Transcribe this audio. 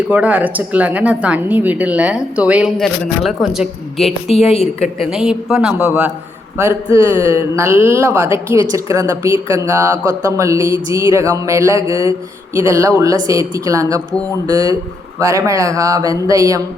கூட அரைச்சிக்கலாங்க. நான் தண்ணி விடலை, துவையலுங்கிறதுனால கொஞ்சம் கெட்டியாக இருக்கட்டுன்னு. இப்போ நம்ம வறுத்து நல்லா வதக்கி வச்சுருக்கிற அந்த பீர்க்கங்காய், கொத்தமல்லி, ஜீரகம், மிளகு இதெல்லாம் உள்ளே சேர்த்திக்கலாங்க. பூண்டு, வரமிளகாய், வெந்தயம்.